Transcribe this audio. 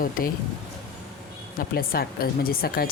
होते. आपल्या म्हणजे सकाळच्या.